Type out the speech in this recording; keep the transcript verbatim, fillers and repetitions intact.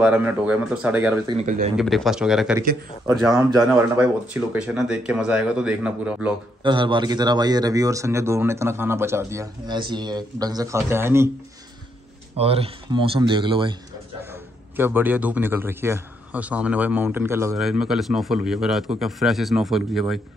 बारह मिनट हो गए, मतलब साढ़े ग्यारह बजे तक निकल जाएंगे ब्रेकफास्ट वगैरह करके। और जहाँ हम जाने वाले ना भाई बहुत अच्छी लोकेशन है, देख के मज़ा आएगा, तो देखना पूरा ब्लॉग। हर बार की तरह भाई रवि और संजय दोनों ने इतना खाना बचा दिया, ऐसी है ढंग से खाते हैं नहीं। और मौसम देख लो भाई, क्या बढ़िया धूप निकल रखी है। और सामने भाई माउंटेन क्या लग रहा है, इनमें कल स्नोफॉल हुई है भाई रात को, क्या फ्रेश स्नोफॉल हुई है भाई।